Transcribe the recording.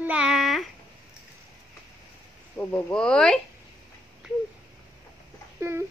Nah. Boboiboy.